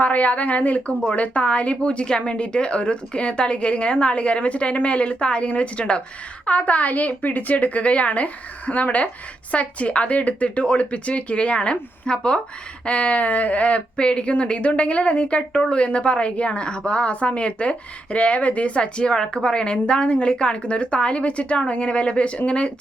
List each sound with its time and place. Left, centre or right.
0.0 s a woman's voice: left
12.8 s speech: left